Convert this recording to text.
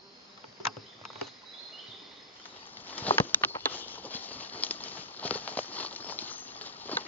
(no speech)